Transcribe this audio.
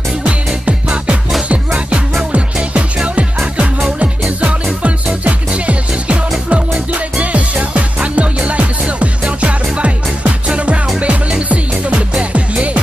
With it, pop it, push it, rock it, roll it, can't control it, I can hold it. It's all in fun, so take a chance. Just get on the floor and do that dance, y'all. I know you like it, so don't try to fight. Turn around, baby, let me see you from the back. Yeah.